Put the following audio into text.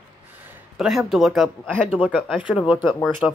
But I have to look up, I had to look up, I should have looked up more stuff.